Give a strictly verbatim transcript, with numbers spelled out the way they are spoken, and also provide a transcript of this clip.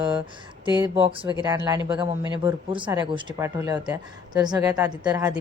ते बॉक्स वगैरे आणला आणि बघा, मम्मीने भरपूर साऱ्या गोष्टी पाठवल्या होत्या. तर सगळ्यात आधी तर हा.